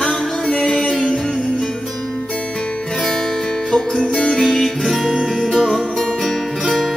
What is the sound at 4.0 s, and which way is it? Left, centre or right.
Music, centre.